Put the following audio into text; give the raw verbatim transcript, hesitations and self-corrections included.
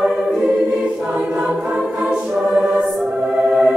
Wie die Stein, da kann kein schönes.